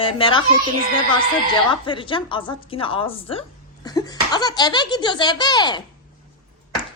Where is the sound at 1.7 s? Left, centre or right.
Centre.